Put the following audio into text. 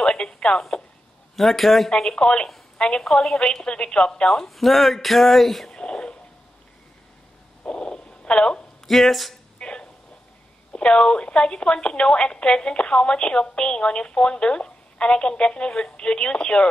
A discount. Okay. And your calling rates will be dropped down. Okay. Hello? Yes. So I just want to know at present how much you are paying on your phone bills, and I can definitely reduce your